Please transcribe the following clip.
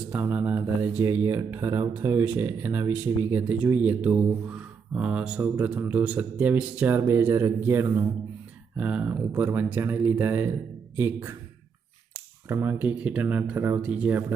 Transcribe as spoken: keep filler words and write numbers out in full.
પ્રસ્તાવનાના આધારે જે અહીંયા ઠરાવ થયો છે એના વિશે વિગતે જોઈએ તો સૌપ્રથમ તો સત્યાવીસ ચાર બે હજાર અગિયારનો ઉપર વંચાણે લીધા એક ક્રમાંક એક હેઠળના ઠરાવથી જે આપણા.